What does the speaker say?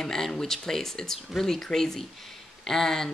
And which place. It's really crazy. And